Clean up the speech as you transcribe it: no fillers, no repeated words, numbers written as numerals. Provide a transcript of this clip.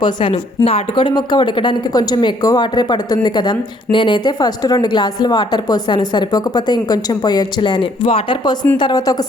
పోసాను. నాటుకోడి ముక్క ఉడకడానికి కొంచెం ఎక్కువ వాటరే పడుతుంది కదా. నేనైతే ఫస్ట్ 2 గ్లాసులు వాటర్ పోసాను. సరిపోకపోతే ఇంకొంచెం పోయొచ్చులే అని. వాటర్ పోసిన తర్వాత ఒక